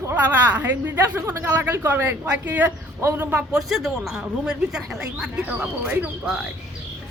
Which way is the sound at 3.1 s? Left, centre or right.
Centre.